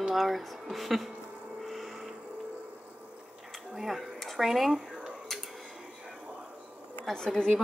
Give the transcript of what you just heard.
Lawrus. Oh yeah, it's raining. That's the gazebo.